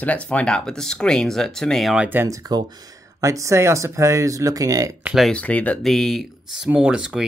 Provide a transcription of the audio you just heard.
So let's find out. But the screens, to me, are identical. I'd say, I suppose, looking at it closely, that the smaller screen